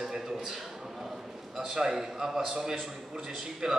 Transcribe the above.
Pe toți. Așa e, apa Someșului curge și pe la